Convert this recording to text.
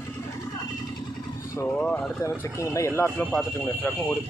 So அடுத்து என்ன செக்கிங்னா எல்லா இடத்துலையும் பார்த்துட்டு முடியாது. ஒரு.